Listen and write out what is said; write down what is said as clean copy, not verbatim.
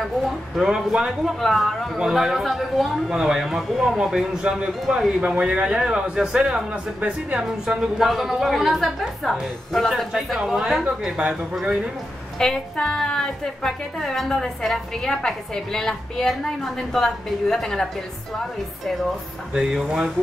Cuba. ¿Pero una cubana de Cuba? Claro, me gustan los sándwiches cubanos. Cuando vayamos a Cuba vamos a pedir un sándwich de Cuba y vamos a llegar allá y vamos a hacer, dame una cervecita y dame un sándwich cubano de Cuba. Una cerveza. Pero la cerveza chica, vamos a esto, que para esto fue que vinimos. Este paquete de venda de cera fría para que se depilen las piernas y no anden todas velludas, tengan la piel suave y sedosa. Te digo con el